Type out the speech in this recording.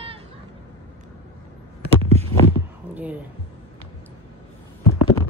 Yeah.